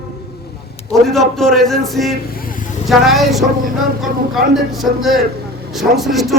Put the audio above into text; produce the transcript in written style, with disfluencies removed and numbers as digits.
অধিদপ্তর, এজেন্সির যারা এইসব উন্নয়ন কর্মকাণ্ডের সঙ্গে সংশ্লিষ্ট।